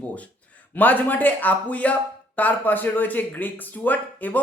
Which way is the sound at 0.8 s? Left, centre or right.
Left.